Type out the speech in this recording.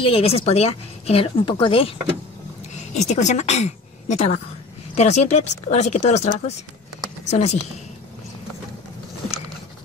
Y a veces podría generar un poco de, ¿cómo se llama? De trabajo. Pero siempre, pues, ahora sí que todos los trabajos son así.